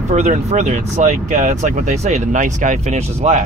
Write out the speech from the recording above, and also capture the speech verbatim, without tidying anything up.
Further and further. It's like, uh, it's like what they say, the nice guy finishes last.